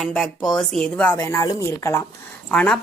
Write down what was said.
Handbag, purse எதுவாக வேணாலும் இருக்கலாம். ஆனால்